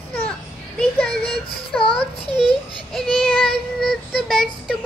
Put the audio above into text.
Because it's salty and it has the vegetable.